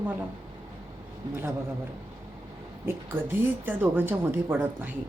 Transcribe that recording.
मला मला बघा बरं, मी कधीच त्या दोघांच्या मध्ये पडत नाही.